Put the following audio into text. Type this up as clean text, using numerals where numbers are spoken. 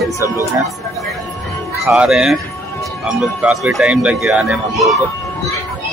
सब लोग हैं, खा रहे हैं। हम लोग काफ़ी टाइम लग गया आने में हम लोगों को।